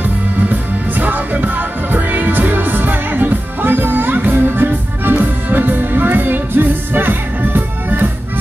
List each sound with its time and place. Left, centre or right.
0.5 s music: right